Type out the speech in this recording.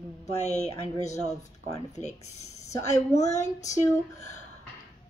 By unresolved conflicts. So I want to